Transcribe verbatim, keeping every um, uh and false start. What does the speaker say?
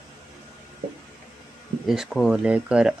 इसको लेकर।